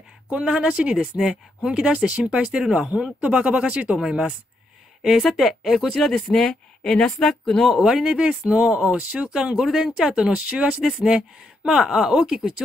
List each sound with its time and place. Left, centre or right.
0.3 s speech: right
1.1 s speech: centre
2.0 s speech: right
5.0 s speech: centre
6.1 s speech: centre
7.6 s speech: centre